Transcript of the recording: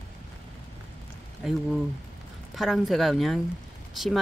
아이고, 파랑새가 그냥 치마.